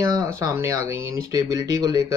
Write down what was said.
सामने आ गई हैं इंस्टेबिलिटी को लेकर।